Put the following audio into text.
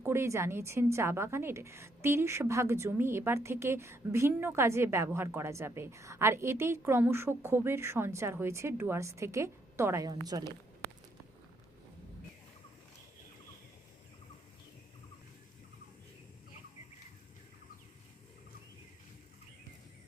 করে জানিয়েছেন, চা বাগানের 30 ভাগ জমি এবার থেকে ভিন্ন কাজে ব্যবহার করা যাবে। আর এতেই ক্রমশ ক্ষোভের সঞ্চার হয়েছে ডুয়ার্স থেকে তরাই অঞ্চলে।